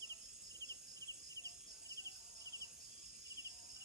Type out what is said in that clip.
(no speech)